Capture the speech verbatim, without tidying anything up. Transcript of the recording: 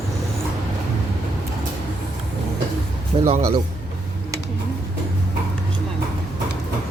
ไม่ลองเหรอลูก